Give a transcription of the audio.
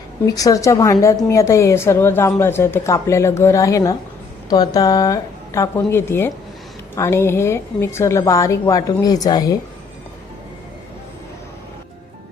मिक्सरच्या भांड्यात मी आता हे सर्व जांभळाचं ते कापलेलं गर आहे ना, तो आता टाकून घेते आणि हे मिक्सरला बारीक वाटून घ्यायचं आहे.